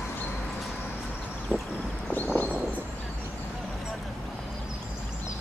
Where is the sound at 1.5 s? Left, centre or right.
Left.